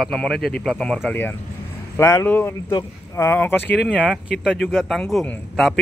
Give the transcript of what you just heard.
Plat nomornya jadi plat nomor kalian. Lalu untuk ongkos kirimnya kita juga tanggung, tapi